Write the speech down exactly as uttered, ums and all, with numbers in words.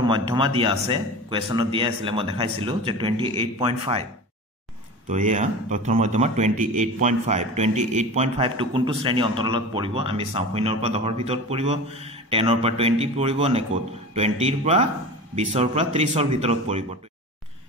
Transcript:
মধ্যমা দিয়া আছে, কুৱেশ্যনত দিয়া আছিলে, মই দেখাইছিলোঁ যে twenty eight point five. তো এয়া তথ্যৰ মধ্যমা twenty eight point five. Twenty eight point ফাইভটো কোনটো শ্ৰেণী অন্তৰালত পৰিব আমি চাওঁ। শূন্যৰ পৰা দহৰ ভিতৰত পৰিব, টেনৰ পৰা টুৱেণ্টি পৰিব নে ক'ত টুৱেণ্টিৰ পৰা বিছৰ পৰা ত্ৰিছৰ ভিতৰত পৰিব।